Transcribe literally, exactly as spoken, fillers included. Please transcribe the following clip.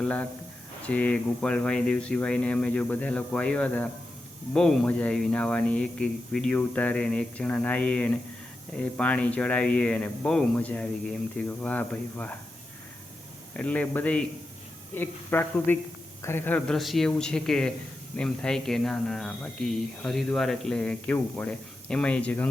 કલાક જે ગોપાલભાઈ, દેવસીભાઈને અમે જો બધા લોકો આવ્યા હતા, બહુ મજા આવી નાહવાની. એક એક વીડિયો ઉતારે ને એક જણા નાહીએ ને એ પાણી ચડાવીએ ને બહુ મજા આવી ગઈ. એમ થયું કે વાહ ભાઈ વાહ. એટલે બધે એક પ્રાકૃતિક ખરેખર દ્રશ્ય એવું છે કે એમ થાય કે ના ના, બાકી હરિદ્વાર એટલે કહેવું પડે. એમાંય જે.